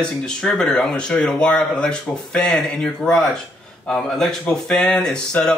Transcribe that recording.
Distributor. I'm going to show you how to wire up an electrical fan in your garage. Electrical fan is set up.